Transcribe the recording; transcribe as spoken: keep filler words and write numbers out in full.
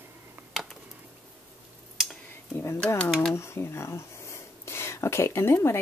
Even though, you know. Okay, and then what I